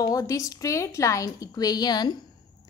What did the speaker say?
Draw the straight line equation.